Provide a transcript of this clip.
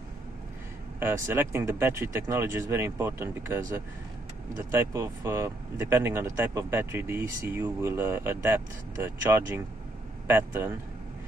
Selecting the battery technology is very important because depending on the type of battery, the ECU will adapt the charging pattern.